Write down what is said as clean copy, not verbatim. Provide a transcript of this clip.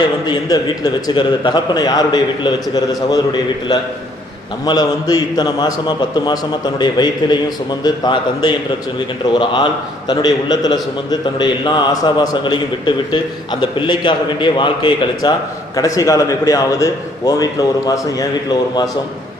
வந்து எந்த வீட்டில் வச்சுக்கிறது, தகப்பனை யாருடைய வீட்டில் வச்சுக்கிறது, சகோதரருடைய வீட்டில். நம்மளை வந்து இத்தனை மாசமாக 10 மாசமாக தன்னுடைய வயிற்றிலையும் சுமந்து தந்தை என்று சொல்லுகின்ற ஒரு ஆள் தன்னுடைய உள்ளத்தில் சுமந்து தன்னுடைய எல்லா ஆசாபாசங்களையும் விட்டு விட்டு அந்த பிள்ளைக்காக வேண்டிய வாழ்க்கையை கழிச்சா கடைசி காலம் எப்படி ஆகுது? உன் வீட்டில் ஒரு மாதம், என் வீட்டில் ஒரு மாதம்.